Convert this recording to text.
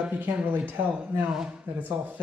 You can't really tell now that it's all